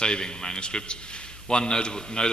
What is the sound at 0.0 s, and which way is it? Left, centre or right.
A man's voice, left.